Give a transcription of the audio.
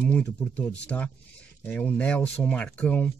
Muito por todos, tá? O Nelson, o Marcão.